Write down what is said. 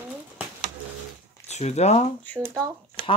To the To the.